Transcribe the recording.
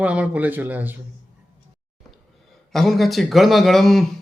আমার কোলে চলে আসবে। এখন খাচ্ছি গরমা গরম।